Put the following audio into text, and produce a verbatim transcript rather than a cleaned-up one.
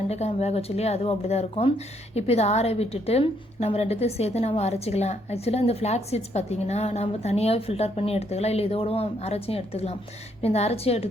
வெண்டைக்காய் வேக வச்சு இல்லையா, அதுவும் அப்படி தான் இருக்கும். இப்போ இதை ஆற விட்டுட்டு நம்ம ரெண்டுத்தையும் சேர்த்து நம்ம அரைச்சிக்கலாம். ஆக்சுவலாக இந்த ஃப்ளாக்ஸ் சீட்ஸ் பார்த்திங்கன்னா நம்ம தனியாகவே ஃபில்டர் பண்ணி எடுத்துக்கலாம், இல்லை இதோடவும் அரைச்சியும் எடுத்துக்கலாம். இப்போ இந்த அரைச்சி எடுத்து.